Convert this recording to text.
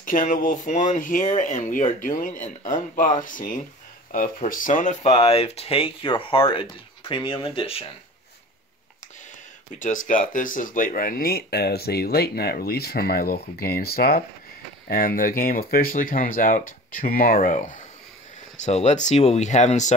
Kendall Wolf 1 here, and we are doing an unboxing of Persona 5 Take Your Heart Premium Edition. We just got this as late night as a late night release from my local GameStop, and the game officially comes out tomorrow. So let's see what we have inside.